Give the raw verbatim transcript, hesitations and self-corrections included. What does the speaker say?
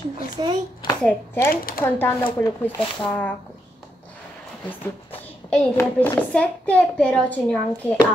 cinque, sei, sette, contando quello questo qua, questi. E niente, ne ho presi sette, però ce ne ho anche.